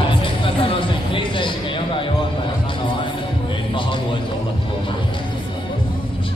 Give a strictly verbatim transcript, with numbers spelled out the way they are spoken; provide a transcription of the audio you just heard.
Nyt mä sanon sen klisee, mikä joka juontaja sanoo aina. En mä haluaisi olla tuomari.